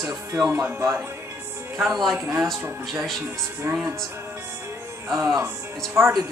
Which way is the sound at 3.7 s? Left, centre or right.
Right.